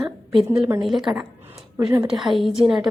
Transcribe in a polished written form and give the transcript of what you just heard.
പെരിന്തൽമണ്ണയിലെ കട. ഇവിടെ മറ്റേ ഹൈജീനായിട്ട്.